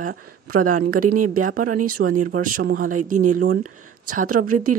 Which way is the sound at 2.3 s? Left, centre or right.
Right.